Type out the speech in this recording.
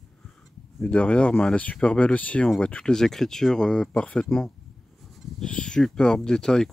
Et derrière, ben, elle est super belle aussi, on voit toutes les écritures parfaitement. Superbe détail.